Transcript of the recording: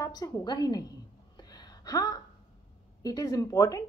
आपसे होगा ही नहीं। हाँ, it is important.